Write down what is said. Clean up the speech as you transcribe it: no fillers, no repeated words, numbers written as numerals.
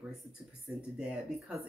Bracelet to present to Dad because